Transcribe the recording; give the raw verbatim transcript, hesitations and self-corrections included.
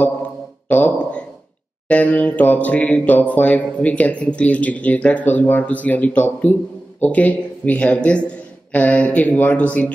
Top ten, top three, top five. We can increase, decrease. Let's suppose we want to see only top two. Okay, we have this. And if you want to see